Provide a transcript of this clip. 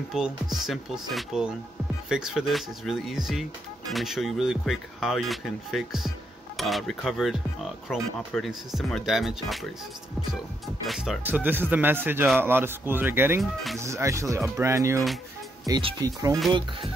Simple, simple, simple fix for this. It's really easy. I'm going to show you really quick how you can fix recovered Chrome operating system or damaged operating system. So let's start. So this is the message a lot of schools are getting. This is actually a brand new HP Chromebook.